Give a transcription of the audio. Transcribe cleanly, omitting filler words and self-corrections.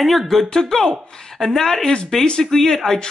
And you're good to go. And that is basically it. I